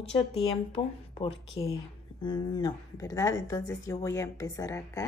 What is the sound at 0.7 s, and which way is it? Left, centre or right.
Speech, centre.